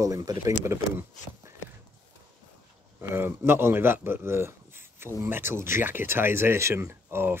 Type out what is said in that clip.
Bada bing, bada boom. Not only that, but the full metal jacketization of